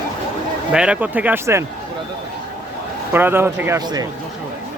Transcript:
ভাইরা কোত্থেকে আসছেন? পোড়াদহ থেকে আসছে।